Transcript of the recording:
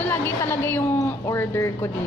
Lagi talaga yung order ko dito.